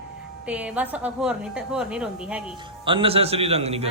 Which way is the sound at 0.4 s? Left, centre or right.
Centre.